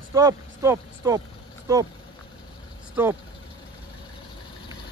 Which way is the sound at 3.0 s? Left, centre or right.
Centre.